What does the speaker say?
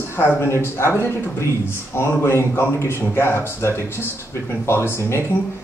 Has been its ability to bridge ongoing communication gaps that exist between policy making